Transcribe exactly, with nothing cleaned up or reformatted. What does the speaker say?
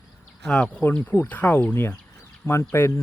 อ่าคนผู้เฒ่าเนี่ยมันเป็น